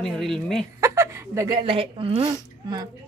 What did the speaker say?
Ning Realme. Daga lahi.